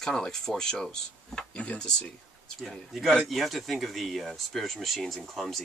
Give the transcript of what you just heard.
Kind of like four shows you get to see. It's pretty. You have to think of the Spiritual Machines and Clumsy.